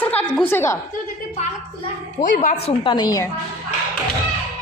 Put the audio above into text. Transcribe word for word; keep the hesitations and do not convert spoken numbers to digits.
काट घुसेगा, कोई बात सुनता नहीं है।